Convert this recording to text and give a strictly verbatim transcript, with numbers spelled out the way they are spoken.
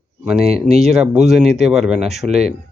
মানে নিজেরা বুঝে নিতে পারবেন আসলে।